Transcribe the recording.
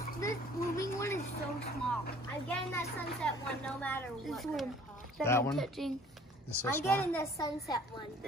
This blooming one is so small. I'm getting that sunset one no matter what. This one. That one? Touching. I'm getting the sunset one.